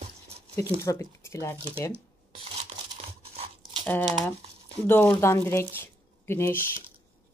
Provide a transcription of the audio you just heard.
Bütün tropik bitkiler gibi. Doğrudan direkt güneş.